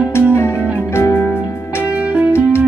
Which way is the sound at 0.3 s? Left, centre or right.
Left.